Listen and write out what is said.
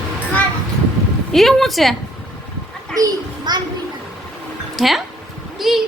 એ શું છે? હે?